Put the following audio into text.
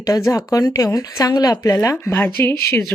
झाकण ठेवून चांगलं आपल्याला भाजी शिजवून.